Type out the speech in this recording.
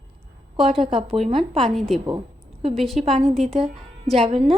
Quarter cup পরিমাণ পানি দেব। খুব বেশি পানি দিতে যাবেন না।